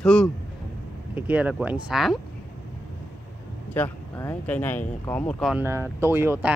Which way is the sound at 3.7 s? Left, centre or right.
Centre.